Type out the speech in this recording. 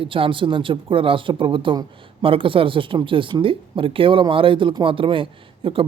Chance ఉందని చెప్పి కూడా రాష్ట్ర ప్రభుత్వం మరొకసారి స్పష్టం చేసింది. మరి కేవలం ఆ రైతులకు మాత్రమే ఈ యొక్క.